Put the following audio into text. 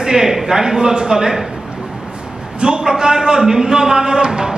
ସେ ଗାଳି ଗୁଲଜ କଲେ, ଯୋଉ ପ୍ରକାରର ନିମ୍ନମାନର।